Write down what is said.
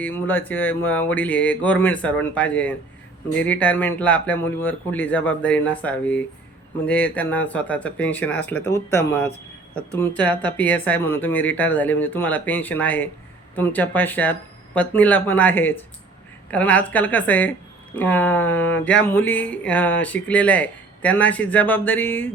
मुलाचे वडील हे गव्हर्मेंट सर्वंट पाहिजे, म्हणजे रिटायरमेंटला आपल्या मुलीवर कुठली जबाबदारी नसावी, म्हणजे त्यांना स्वतःचं पेन्शन असलं तर उत्तमच. तर तुमचं आता PSI म्हणून तुम्ही रिटायर झाले, म्हणजे तुम्हाला पेन्शन आहे, तुमच्या पश्चात पत्नीला पण आहेच. कारण आजकाल कसं आहे, ज्या मुली शिकलेल्या आहे त्यांना अशी जबाबदारी.